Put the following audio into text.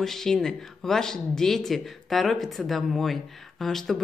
Мужчины, ваши дети торопятся домой, чтобы